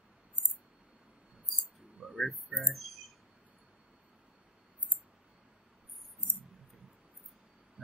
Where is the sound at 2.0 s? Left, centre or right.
Centre.